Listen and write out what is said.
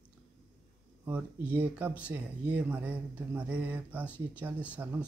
और ये कब से है? ये हमारे पास ये 40 सालों।